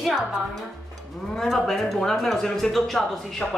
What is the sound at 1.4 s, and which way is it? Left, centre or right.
A woman's voice, centre.